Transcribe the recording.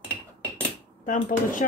Там получается.